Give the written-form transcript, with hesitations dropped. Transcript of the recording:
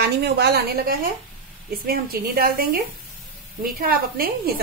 पानी में उबाल आने लगा है, इसमें हम चीनी डाल देंगे। मीठा आप अपने हिसाब।